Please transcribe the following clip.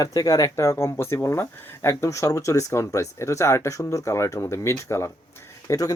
থেকে আর এক টাকা কম পসিবল না, একদম সর্বোচ্চ ডিসকাউন্ট প্রাইস। এটা হচ্ছে আরেকটা সুন্দর কালার, এটার মধ্যে মিন্ট কালার, এটাও।